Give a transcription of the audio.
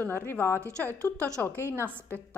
Sono arrivati, cioè tutto ciò che è inaspettato.